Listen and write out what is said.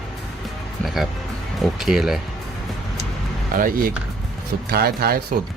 นะครับ โอเคเลย อะไรอีกสุดท้ายท้ายสุด